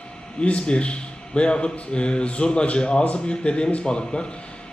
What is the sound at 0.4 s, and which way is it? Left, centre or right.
A man's voice, left.